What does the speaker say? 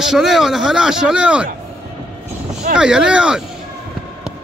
Leon, хорошо, Leon. Dai, Leon.